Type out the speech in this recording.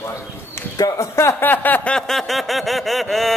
Go.